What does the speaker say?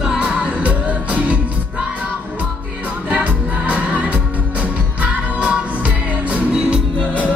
Love keeps right on walking on down the line. I don't wanna stand to new love.